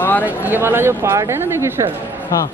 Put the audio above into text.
और ये वाला जो पार्ट है ना देखिए सर, हाँ।